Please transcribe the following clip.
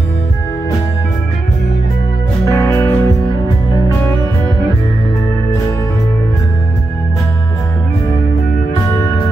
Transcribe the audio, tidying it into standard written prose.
(no speech)